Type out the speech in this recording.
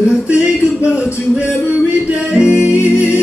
I think about you every day.